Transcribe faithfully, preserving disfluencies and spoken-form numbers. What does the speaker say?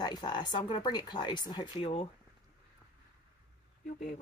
thirty-first. So I'm gonna bring it close and hopefully you'll, you'll be able